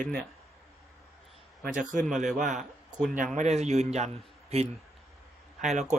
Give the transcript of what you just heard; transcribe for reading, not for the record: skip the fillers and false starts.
เนี่ย มันจะขึ้นมาเลยว่าคุณยังไม่ได้ยืนยัน PIN ให้เรากด